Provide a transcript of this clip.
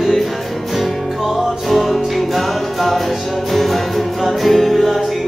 ให้ ขอโทษที่น้ำตาฉันมันไหลเวลาที่